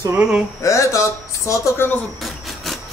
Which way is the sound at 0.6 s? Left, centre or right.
Left.